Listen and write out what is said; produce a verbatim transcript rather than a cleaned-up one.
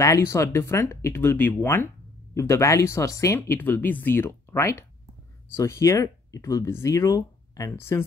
Values are different, it will be one. If the values are same, it will be zero, right? So here it will be zero, and since